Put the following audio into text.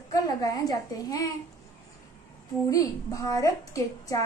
चक्कर लगाए जाते हैं। पूरी भारत के।